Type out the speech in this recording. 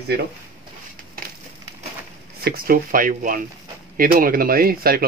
0 6251. இது உங்களுக்கு இந்த மாதிரி சாரிக்குள்ள.